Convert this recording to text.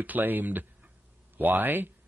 Reclaimed. Why?